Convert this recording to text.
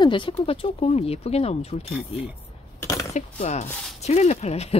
근데 새꾸가 조금 예쁘게 나오면 좋을 텐데 새꾸가 칠렐레 팔랄레.